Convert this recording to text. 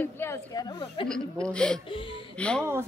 Empleados quedaron. Vos, no.